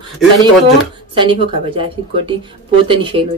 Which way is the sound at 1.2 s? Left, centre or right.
Centre.